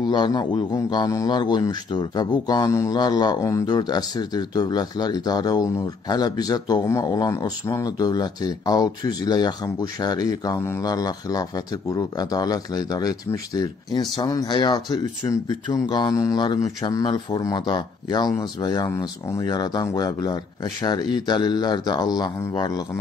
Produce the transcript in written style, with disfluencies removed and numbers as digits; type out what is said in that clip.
Qullarına uyğun qanunlar qoymuşdur və bu qanunlarla 14 əsrdir dövlətlər idarə olunur. Hələ bizə doğma olan Osmanlı dövləti 600 ilə yaxın bu şər'i qanunlarla xilafəti qurub ədalətlə idarə etmişdir. İnsanın həyatı üçün bütün qanunları mükəmməl formada yalnız və yalnız onu yaradan qoya bilər və şər'i dəlillər də Allahın varlığına.